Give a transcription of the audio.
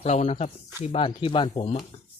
เรานะครับ ที่บ้านผมอะ